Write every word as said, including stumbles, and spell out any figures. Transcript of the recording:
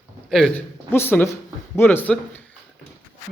Evet, bu sınıf burası.